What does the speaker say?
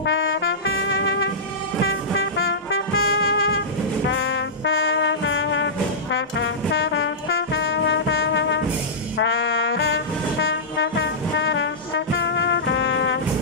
(no speech)